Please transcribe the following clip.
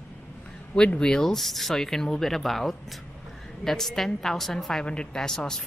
With wheels, so you can move it about. That's 10,500 pesos.